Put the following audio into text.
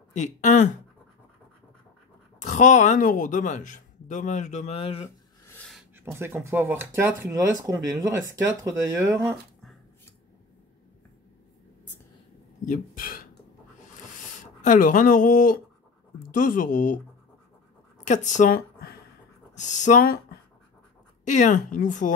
Et 1. Oh, 1 euro, dommage. Dommage, dommage. Je pensais qu'on pouvait avoir 4. Il nous en reste combien? Il nous en reste 4 d'ailleurs. Yep. Alors, 1 euro, 2 euros, 400, 100 et 1. Il nous faut